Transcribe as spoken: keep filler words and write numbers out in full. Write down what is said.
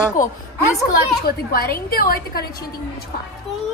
Por isso que o lápis de cor tem quarenta e oito e a canetinha tem vinte e quatro.